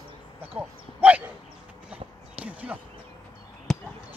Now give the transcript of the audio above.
D'accord. Ouais. Viens, tu là.